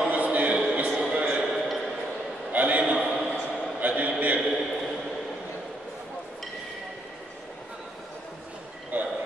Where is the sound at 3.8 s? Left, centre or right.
Right.